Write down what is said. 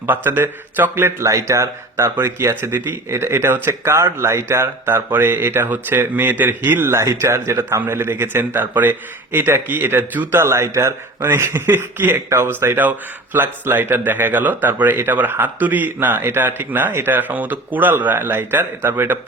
বাচ্চাদের chocolate lighter. তারপরে কি আছে দিদি, এটা এটা হচ্ছে কার্ড লাইটার। তারপরে এটা হচ্ছে মেয়েদের হিল লাইটার, যেটা থাম্বনেইলে দেখেছেন। তারপরে এটা কি, এটা জুতা লাইটার, মানে কি একটা অবস্থা। এটাও ফ্লাক্স লাইটার দেখা গেল। তারপরে এটা আবার হাতুড়ি, না এটা ঠিক না, এটা সম্ভবত কুড়াল লাইটার। তারপরে এটা